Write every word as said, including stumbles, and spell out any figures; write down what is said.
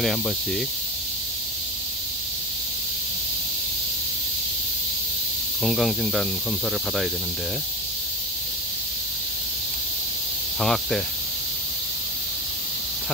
한 번씩 건강진단 검사를 받아야 되는데 방학 때.